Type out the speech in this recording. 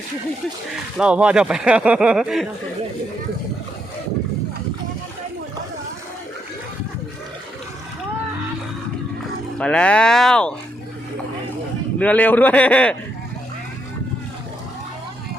เราพ่อจะไปแล้ว ไปแล้ว เรือเร็วด้วย